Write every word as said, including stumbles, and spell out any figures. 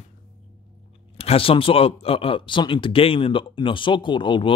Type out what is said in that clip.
has some sort of uh, uh, something to gain in the, in the so-called old world.